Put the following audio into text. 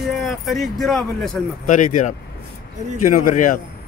طريق دراب الله يسلمك. طريق ديراب جنوب الرياض.